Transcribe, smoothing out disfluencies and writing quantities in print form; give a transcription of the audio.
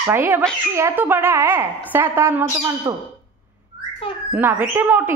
भाई ये बच्ची है, तू बड़ा है, शैतान मत बन तू ना बेटे मोटी।